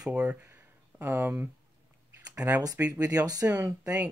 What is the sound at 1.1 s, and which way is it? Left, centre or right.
Speech, right.